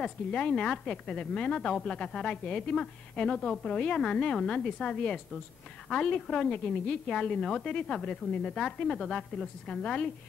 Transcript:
Τα σκυλιά είναι άρτια εκπαιδευμένα, τα όπλα καθαρά και έτοιμα, ενώ το πρωί ανανέωναν τις άδειές τους. Άλλοι χρόνια κυνηγοί και άλλοι νεότεροι θα βρεθούν την Τετάρτη με το δάχτυλο στη σκανδάλη.